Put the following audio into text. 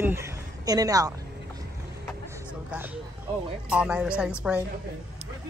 In and out. So we got all nighter setting spray.